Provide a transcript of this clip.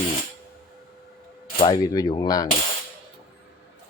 สายวินไปอยู่ข้างล่าง